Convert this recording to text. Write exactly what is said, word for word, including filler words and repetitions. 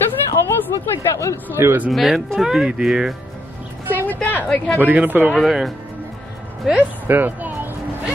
Doesn't it almost look like that was what it was meant, meant to be, dear? Same with that. Like, what are you gonna put over there? This? Yeah.